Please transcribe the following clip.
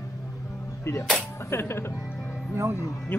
ビデオ。日本人。日